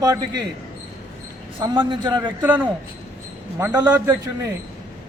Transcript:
పార్టీకి సంబంధించిన వ్యక్తులను మండలాధ్యక్షుడిని.